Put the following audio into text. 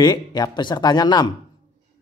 B ya, pesertanya 6.